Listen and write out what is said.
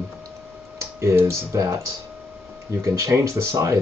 is that you can change the size.